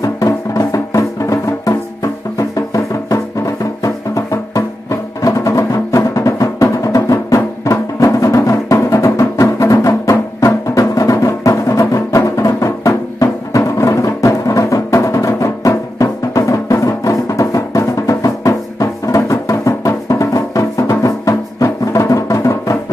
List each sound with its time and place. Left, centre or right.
0.0 s music: left